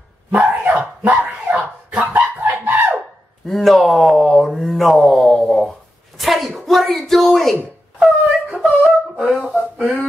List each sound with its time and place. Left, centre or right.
0.3 s dog: right
3.4 s speech: centre
8.0 s wail: centre
9.2 s speech: centre